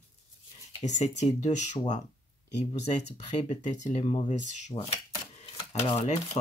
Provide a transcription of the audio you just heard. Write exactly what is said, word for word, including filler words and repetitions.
Et c'était deux choix. Et vous êtes prêts peut-être les mauvais choix. Alors, les.